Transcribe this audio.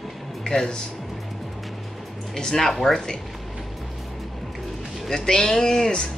Because it's not worth it. The things